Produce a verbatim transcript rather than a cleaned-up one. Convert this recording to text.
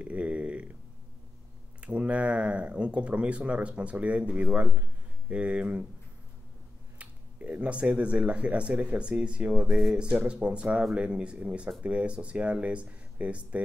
Eh, una, un compromiso, una responsabilidad individual, eh, no sé, desde el hacer ejercicio, de ser responsable en mis, en mis actividades sociales, este,